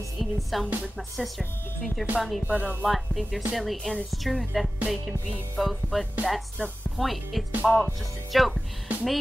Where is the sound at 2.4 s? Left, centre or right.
Right.